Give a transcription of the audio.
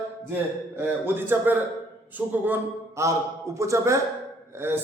যে অধিচাপের সূক্ষ্মকোণ আর উপচাপে।